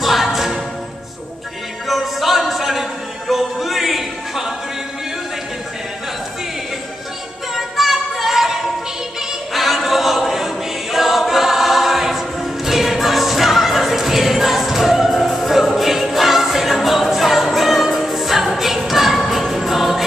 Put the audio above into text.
So keep your sunshine and keep your glee. Country music in Tennessee. Keep your laughter and TV. And all will be alright. Give us shadows and give us gloom. Broken glass in a motel room. Something fun we can call.